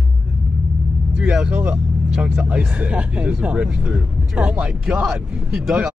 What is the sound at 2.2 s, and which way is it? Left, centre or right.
Speech, right.